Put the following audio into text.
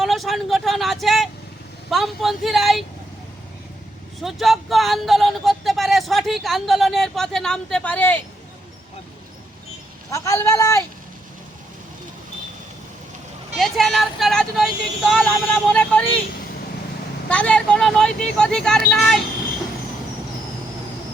গণসংগঠন আছে, বামপন্থীরাই সুযোগ্য আন্দোলন করতে পারে, সঠিক আন্দোলনের পথে নামতে পারে। সকালবেলায় গেছেন একটা রাজনৈতিক দল, আমরা মনে করি তাদের কোনো নৈতিক অধিকার নাই।